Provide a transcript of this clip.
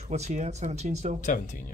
What's he at? 17 still? 17, yeah.